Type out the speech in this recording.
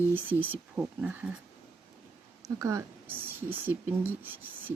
46 นะคะ แล้วก็ 40 เป็น